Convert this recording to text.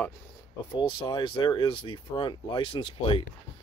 A full size. There is the front license plate.